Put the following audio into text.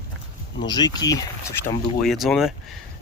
Nożyki, coś tam było jedzone.